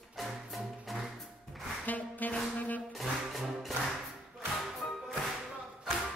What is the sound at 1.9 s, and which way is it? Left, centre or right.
Music, left.